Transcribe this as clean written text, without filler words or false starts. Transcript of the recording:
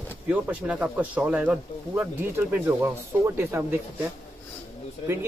Pure pashmina का आपका shawl आएगा, पूरा डिजिटल प्रिंट होगा, सोवर टेस्ट आप देख सकते हैं। प्रिंट की।